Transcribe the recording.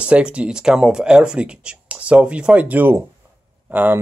Safety, it's come of air leakage. So if I do